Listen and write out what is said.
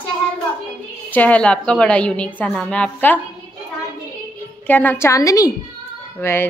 चहल। आपका बड़ा यूनिक सा नाम है। आपका क्या नाम? चांदनी। वेरी।